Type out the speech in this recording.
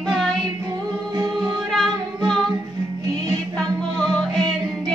Mai puramo kita mo.